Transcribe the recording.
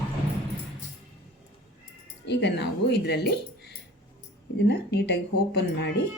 ಈಗ ನಾವು ಇದರಲ್ಲಿ ಇದನ್ನು ನೀಟಾಗಿ ಓಪನ್ ಮಾಡಿ.